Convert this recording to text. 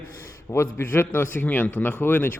Вот з бюджетного сегменту, на хвилиночку.